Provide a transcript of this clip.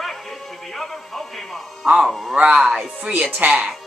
Alright, free attack.